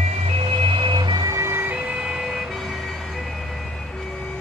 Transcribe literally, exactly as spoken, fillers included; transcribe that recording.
(no speech)